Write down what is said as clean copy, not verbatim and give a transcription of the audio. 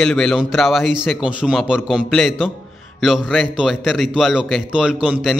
El velón trabaje y se consuma por completo los restos de este ritual, lo que es todo el contenido.